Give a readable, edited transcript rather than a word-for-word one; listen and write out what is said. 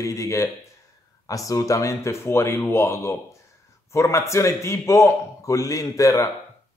Critiche assolutamente fuori luogo. Formazione tipo con l'Inter.